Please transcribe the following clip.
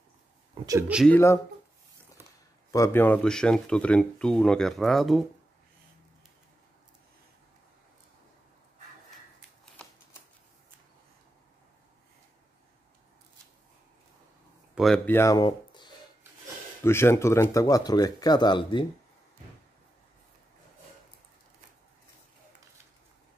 C'è Gila. Poi abbiamo la 231 che è Radu. Poi abbiamo 234 che è Cataldi.